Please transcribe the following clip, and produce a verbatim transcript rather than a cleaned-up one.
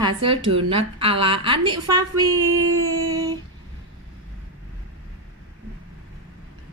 Hasil donat ala Anik Fafi.